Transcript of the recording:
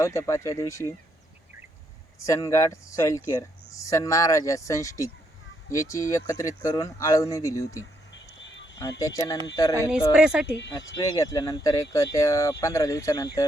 चौथ्या पाचव्या दिवशी Sunguard soil care, Sun Maharaja, Sunstick याची एकत्रित करून आळवणी दिली होती. त्याच्यानंतर आणि स्प्रेसाठी? स्प्रे घेतल्यानंतर एक त्या 15 दिवसानंतर.